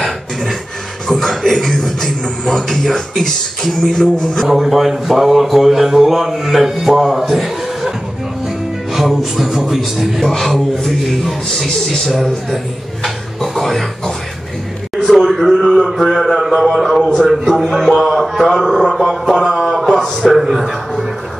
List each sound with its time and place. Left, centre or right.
1.0 s speech: centre
4.5 s speech: centre
8.9 s speech: centre
13.0 s a sound: centre
16.1 s speech: centre
16.3 s a sound: centre